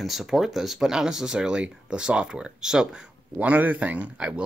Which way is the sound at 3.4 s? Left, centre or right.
Right.